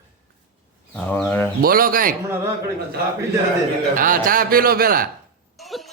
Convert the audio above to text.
હવે બોલો કઈક. હા, ચા પી લો પેલા.